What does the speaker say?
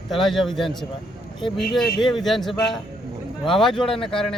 તળાજા વિધાનસભા, એ બે વિધાનસભા વાવાઝોડાના કારણે.